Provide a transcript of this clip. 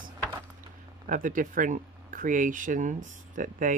Of the different creations that they